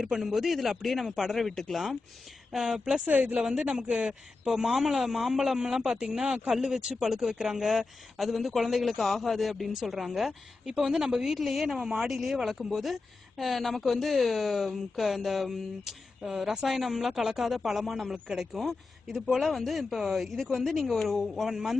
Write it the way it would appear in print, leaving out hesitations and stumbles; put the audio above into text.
பண்ணும்போது இதில் அப்படியே நம்ம படர விட்டுக்கலாம். ப்ளஸ் இதில் வந்து நமக்கு இப்போ மாம்பழம்லாம் பார்த்தீங்கன்னா கல் வச்சு பழுக்க வைக்கிறாங்க, அது வந்து குழந்தைகளுக்கு ஆகாது அப்படின்னு சொல்கிறாங்க. இப்போ வந்து நம்ம வீட்டிலேயே நம்ம மாடியிலேயே வளர்க்கும் போது நமக்கு வந்து இந்த ரசாயனம்லாம் கலக்காத பழமாக நம்மளுக்கு கிடைக்கும். இது போல் வந்து இப்போ இதுக்கு வந்து நீங்கள் ஒரு 1 மந்த்.